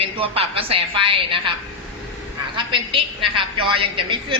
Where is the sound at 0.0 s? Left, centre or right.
Centre.